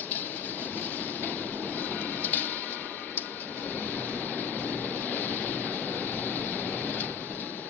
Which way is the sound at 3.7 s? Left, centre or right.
Left.